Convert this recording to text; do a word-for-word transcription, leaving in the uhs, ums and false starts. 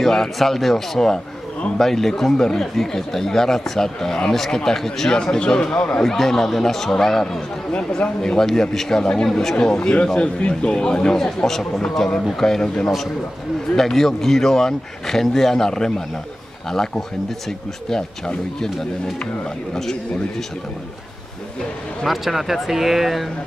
Atzalde osoa, bai Lekunberritik eta Igaratza eta Amezketa jetxi arteko, hoi dena dena zoragarria. Egualdia pixka lagundu esko, orduan ba, bai, baina oso polita de bukaera dena oso polita. Da gero giroan jendean harremana. Halako jendetza ikustea, txalo egiten da denekin, bai, oso polita izateko. Martxan ateatzeien.